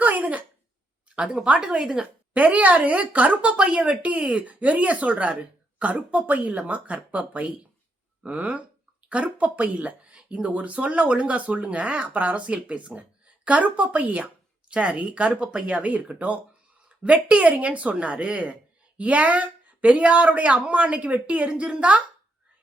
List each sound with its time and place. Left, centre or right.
0.0 s a sound: right
1.3 s a woman's voice: right
2.3 s speech: right
12.0 s speech: right
15.8 s speech: right